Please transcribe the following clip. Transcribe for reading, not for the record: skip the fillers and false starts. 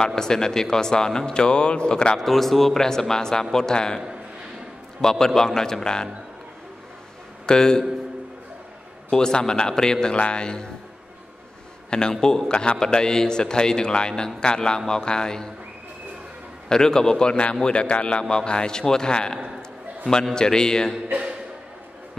បាទបសិនទីកោសលហ្នឹងចូលទៅក្រាបទូលសួរព្រះសម្មាសម្ពុទ្ធថា បពិតព្រះអង្គនៅចម្រើន គឺពួកសមណៈព្រាហ្មណ៍ទាំងឡាយហើយនិងពួកកហបតីសទ្ធិទាំងឡាយហ្នឹងកើតឡើងមកហើយ ឬក៏បុគ្គលណាមួយដែលកើតឡើងមកហើយ ឈ្មោះថាមិនចរិយា។